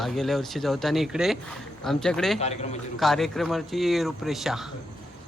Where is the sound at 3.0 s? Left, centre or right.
Centre.